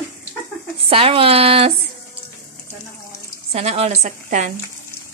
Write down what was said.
Sarmas. Sana all. Sana all nasaktan.